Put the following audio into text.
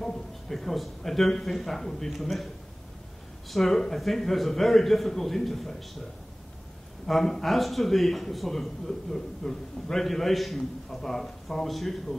Problems, because I don't think that would be permitted. So I think there's a very difficult interface there. As to the sort of the regulation about pharmaceutical